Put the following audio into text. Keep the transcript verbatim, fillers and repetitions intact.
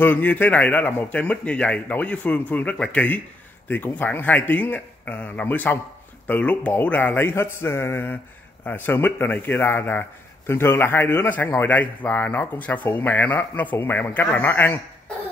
Thường như thế này đó là một trái mít như vậy, đối với Phương, Phương rất là kỹ thì cũng khoảng hai tiếng à, là mới xong. Từ lúc bổ ra lấy hết à, sơ mít rồi này kia ra là thường thường là hai đứa nó sẽ ngồi đây và nó cũng sẽ phụ mẹ nó, nó phụ mẹ bằng cách là nó ăn.